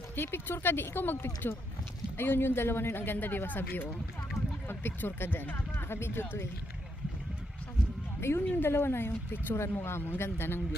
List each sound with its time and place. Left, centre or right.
0.2 s speech: left
8.2 s speech: left